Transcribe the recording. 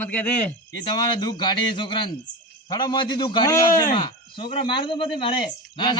મત કે દે. એ તમારે દુઃખ કાઢી છોકરાને થોડા માંથી દુઃખ કાઢી નાખશે માં. છોકરા માર દો મતે મારે. ના.